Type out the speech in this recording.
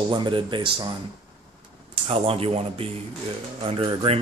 Limited based on how long you want to be under agreement.